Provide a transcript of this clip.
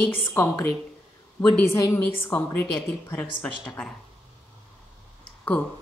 Mix concrete व design mix concrete यातील फरक स्पष्ट करा. क.